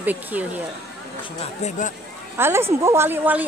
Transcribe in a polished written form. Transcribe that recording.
Barbecue here. Kabeh, Mbak. Alas, mbuh wali-wali.